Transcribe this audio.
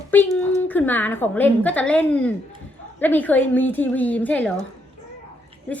ปิ้งขึ้นมานะของเล่นก็จะเล่น แล้วมีเคยมีทีวีไม่ใช่เหรอ หรือ